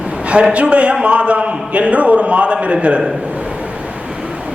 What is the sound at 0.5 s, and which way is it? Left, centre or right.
Speech, right.